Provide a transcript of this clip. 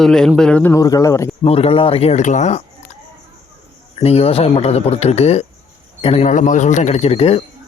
80லேருந்து 100 கடலை வரைக்கும், 100 கடலை வரைக்கும் எடுக்கலாம். நீங்கள் விவசாயம் பண்ணுறதை பொறுத்து இருக்குது. எனக்கு நல்ல மகசூல் தான் கிடச்சிருக்கு.